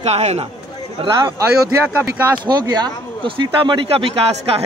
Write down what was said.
का है ना, राम अयोध्या का विकास हो गया तो सीतामढ़ी का विकास का है।